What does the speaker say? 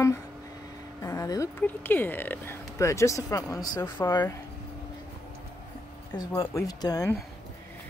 They look pretty good, but just the front ones so far is what we've done.